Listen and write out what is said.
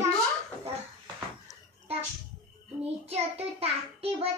ନିଚ ତୁ ତାତିବ।